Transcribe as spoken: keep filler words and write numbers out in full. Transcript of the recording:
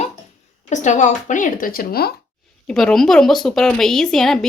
இப்போ stove off பண்ணி எடுத்து வச்சுருவோம். இப்போ ரொம்ப ரொம்ப சூப்பராக ரொம்ப ஈஸியான.